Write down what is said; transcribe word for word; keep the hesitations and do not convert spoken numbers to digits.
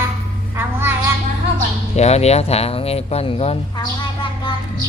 ถามง่ายกัน เดี๋ยวเดี๋ยวถามไงปั้นก่อน ถามง่ายกันกัน